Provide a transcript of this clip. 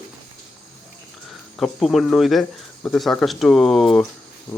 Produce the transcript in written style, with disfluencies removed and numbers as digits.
ಕಪ್ಪು ಮಣ್ಣು ಇದೆ ಮತ್ತು ಸಾಕಷ್ಟು.